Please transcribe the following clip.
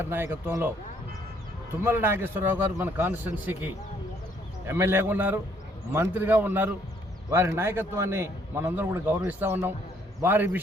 నాయకత్వంలో తుమ్మల నాగేశ్వరరావు గారు మన కాన్స్టిట్యున్సీకి ఎమ్మెల్యేగా ఉన్నారు, మంత్రిగా ఉన్నారు. వారి నాయకత్వాన్ని మనందరం కూడా గౌరవిస్తూ ఉన్నాం. వారి.